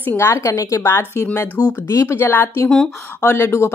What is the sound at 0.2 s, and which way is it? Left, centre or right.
Speech, left.